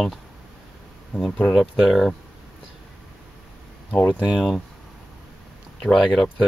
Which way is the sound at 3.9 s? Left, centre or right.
Left.